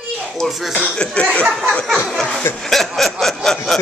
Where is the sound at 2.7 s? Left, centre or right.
Centre.